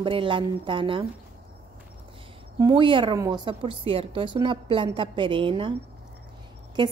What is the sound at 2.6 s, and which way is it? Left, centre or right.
A woman's voice, centre.